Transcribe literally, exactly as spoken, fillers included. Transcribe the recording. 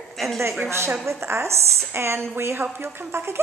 and that Thank you for having you showed me. with us, and we hope you'll come back again.